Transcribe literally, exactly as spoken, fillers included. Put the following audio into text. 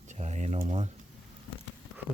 자, 이놈은.